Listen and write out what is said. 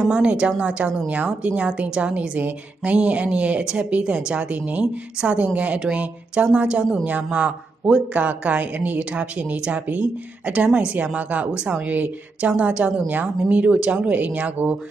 မနှင့်ကျောင်းသားကျောင်းသူများပညာသင်ကြားနေစဉ်ငရင်အန္တရာယ်အချက်ပေးသံကြားသည်နှင့်စာသင်ခန်းအတွင်းကျောင်းသားကျောင်းသူများမှဝတ်ကာကိုင်အနေအထားဖြင့်နေကြပြီးအတန်းပိုင်ဆရာမကဦးဆောင်၍ကျောင်းသားကျောင်းသူများမိမိတို့ကျောင်းလွယ်အိတ်များကို။